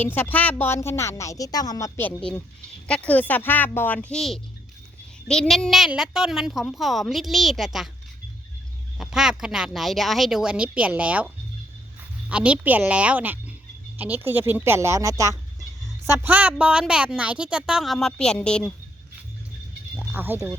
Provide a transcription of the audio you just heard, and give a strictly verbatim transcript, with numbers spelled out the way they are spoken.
สภาพบอนขนาดไหนที่ต้องเอามาเปลี่ยนดิน ก็คือสภาพบอนที่ ดินแน่น ๆ และต้นมันผอมๆรีดๆอะจ้ะ สภาพขนาดไหนเดี๋ยวเอาให้ดูอันนี้เปลี่ยนแล้ว อันนี้เปลี่ยนแล้วเนี่ย อันนี้คือจะพินเปลี่ยนแล้วนะจ๊ะ สภาพบอนแบบไหนที่จะต้องเอามาเปลี่ยนดิน เดี๋ยวเอาให้ดู